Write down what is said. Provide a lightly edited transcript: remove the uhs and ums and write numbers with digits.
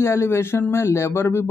Elevation में labour भी।